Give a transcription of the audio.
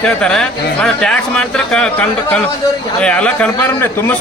ಹೇಳ್ತಾರೆ. ಮತ್ತೆ ಟ್ಯಾಕ್ಸ್ ಮಾಡ್ತಾರೆ, ಎಲ್ಲ ಕನ್ಫರ್ಮ್ ರೀ. ತುಂಬ.